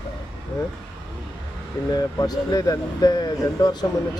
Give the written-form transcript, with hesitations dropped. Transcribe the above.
പിന്നെ ഫസ്റ്റിൽ 2 വർഷം മുന്നേ.